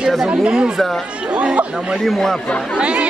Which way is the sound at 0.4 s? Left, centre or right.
Right.